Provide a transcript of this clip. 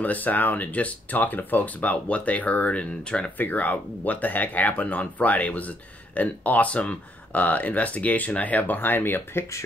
Of the sound and just talking to folks about what they heard and trying to figure out what the heck happened on Friday. It was an awesome investigation. I have behind me a picture.